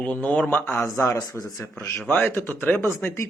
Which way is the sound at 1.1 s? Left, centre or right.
Left.